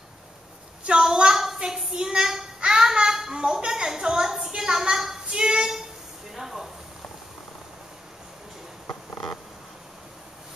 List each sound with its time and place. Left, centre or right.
0.8 s a child's voice: centre
1.6 s child singing: centre
2.0 s a child's voice: centre
4.6 s a sound: centre